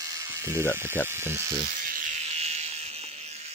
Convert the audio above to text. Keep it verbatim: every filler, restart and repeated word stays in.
You can do that for capsicums too.